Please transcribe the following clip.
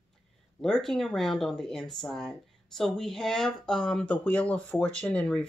Lurking around on the inside. So we have the Wheel of Fortune in reverse.